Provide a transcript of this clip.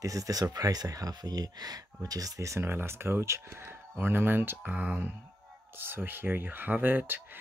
This is the surprise I have for you, which is the Cinderella's coach ornament. So here you have it.